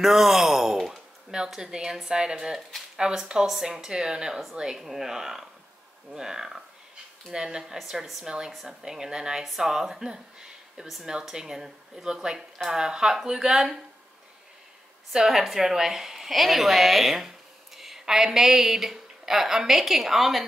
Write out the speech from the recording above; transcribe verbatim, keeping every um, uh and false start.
No! Melted the inside of it. I was pulsing too, and it was like, nah, nah. And then I started smelling something, and then I saw it was melting, and it looked like a hot glue gun. So I had to throw it away. Anyway, Anyway. I made, uh, I'm making almond